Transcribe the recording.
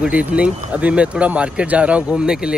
Good evening. अभी मैं थोड़ा मार्केट जा रहा हूँ घूमने के लिए।